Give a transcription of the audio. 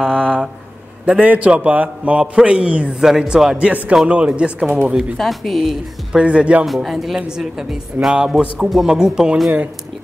Dada yetu hapa Mama Praise anaitwa Jessica Onole. Jessica, mambo vipi? Safi. Praise ya jambo. Anaendelea vizuri kabisa. Na boss kubwa Magupa mwenyewe.